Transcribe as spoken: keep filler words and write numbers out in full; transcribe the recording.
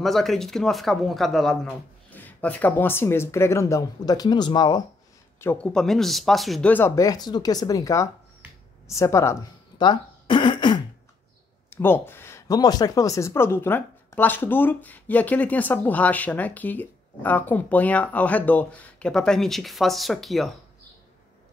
Mas eu acredito que não vai ficar bom a cada lado, não. Vai ficar bom assim mesmo, porque ele é grandão. O daqui menos mal, ó, que ocupa menos espaço os dois abertos do que se brincar separado, tá? Bom, vou mostrar aqui pra vocês o produto, né? Plástico duro, e aqui ele tem essa borracha, né, que acompanha ao redor, que é pra permitir que faça isso aqui, ó.